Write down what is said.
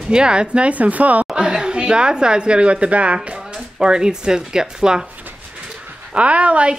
Yeah, it's nice and full. That side's got to go at the back, or it needs to get fluffed. I like